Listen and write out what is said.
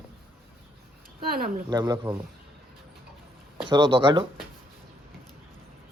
કા નામ લખ? નામ લખવામાં સરો તો કાઢો.